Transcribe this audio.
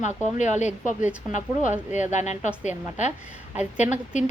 మా కోమలి వాళ్ళు ఎగ్ పప్పు తెచ్చుకున్నప్పుడు దాని అంటే వస్తాయి అనమాట. అది తింటే.